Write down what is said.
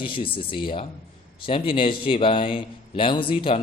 ကြည့်ရှုစစ်ဆေးရာ ရှမ်းပြည်နယ်အရှေ့ပိုင်း လမ်းဦးစီးဌာန။